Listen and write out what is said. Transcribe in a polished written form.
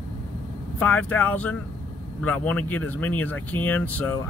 5,000, but I want to get as many as I can, so